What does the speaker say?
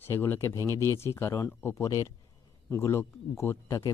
সেগুলোকে ভেঙে দিয়েছি, কারণ ওপরেরগুলো গোদটাকে।